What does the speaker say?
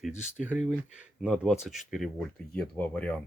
50 гривень. На 24 вольти є два варіанти.